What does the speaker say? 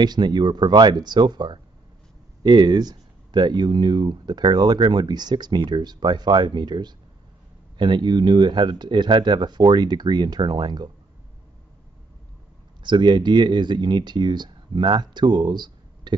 That you were provided so far is that you knew the parallelogram would be 6 meters by 5 meters, and that you knew it had to have a 40-degree internal angle. So the idea is that you need to use math tools to